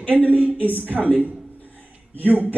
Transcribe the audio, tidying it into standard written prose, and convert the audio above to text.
Enemy is coming. You